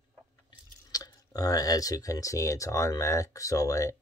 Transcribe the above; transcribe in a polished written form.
As you can see, it's automatic, so it